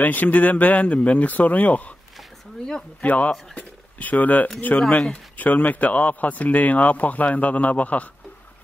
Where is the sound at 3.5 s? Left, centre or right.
Left.